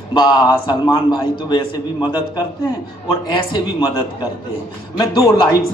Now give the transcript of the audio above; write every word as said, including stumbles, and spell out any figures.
वाह, सलमान भाई तो वैसे भी मदद करते हैं और ऐसे भी मदद करते हैं। मैं दो लाइन।